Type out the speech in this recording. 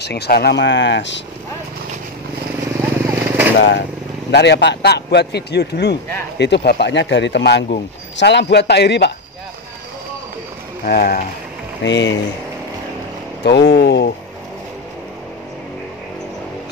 Sing sana, Mas. Bentar. Bentar ya, Pak, tak buat video dulu. Ya. Itu bapaknya dari Temanggung. Salam buat Pak Heri, Pak. Nah, nih. Tuh.